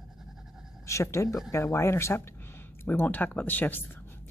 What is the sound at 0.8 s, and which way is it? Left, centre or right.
Speech, left.